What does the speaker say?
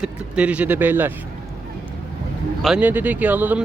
Derecede beyler. Anne dedi ki alalım.